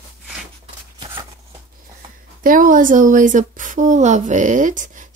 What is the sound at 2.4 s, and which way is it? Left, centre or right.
A woman's voice, right.